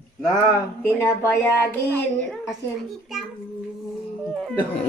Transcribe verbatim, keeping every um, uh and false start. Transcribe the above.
Na. Pinabayagin asin.